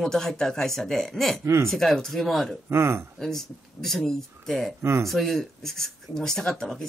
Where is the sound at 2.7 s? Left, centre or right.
Right.